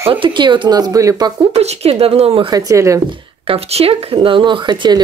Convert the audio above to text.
Вот такие вот у нас были покупочки. Давно мы хотели ковчег, давно хотели.